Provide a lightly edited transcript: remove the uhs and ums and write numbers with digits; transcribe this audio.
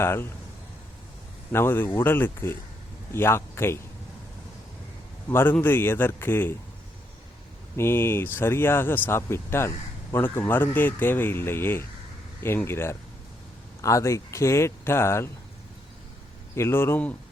நமது உடலுக்கு யாக்கை மருந்து எதற்கு? நீ சரியாக சாப்பிட்டால் உனக்கு மருந்தே தேவையில்லையே என்கிறார். அதை கேட்டால் எல்லோரும்.